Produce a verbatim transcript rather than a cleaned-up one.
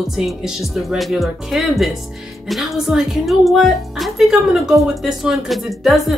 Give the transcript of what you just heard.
It's just a regular canvas. And I was like, you know what? I think I'm gonna go with this one because it doesn't